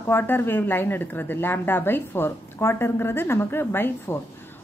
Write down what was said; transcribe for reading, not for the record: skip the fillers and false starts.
Quarter wave line எடுக்கிறது lambda by 4. குவார்ட்டருங்கிறது நமக்கு by 4.